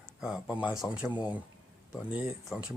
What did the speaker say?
ก็ประมาณ 2 ชั่วโมง ตอนนี้2ชั่ว